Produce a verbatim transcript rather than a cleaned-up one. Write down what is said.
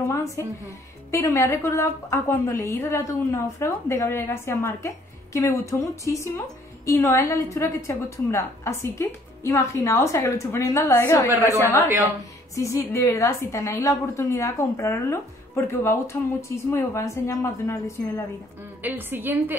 Romance, Uh-huh. pero me ha recordado a cuando leí Relato de un náufrago de Gabriel García Márquez, que me gustó muchísimo y no es la lectura que estoy acostumbrada. Así que imaginaos, o sea, que lo estoy poniendo al lado de Gabriel García Márquez. Sí, sí, de verdad, si tenéis la oportunidad, comprarlo, porque os va a gustar muchísimo y os va a enseñar más de una lección en la vida. El siguiente.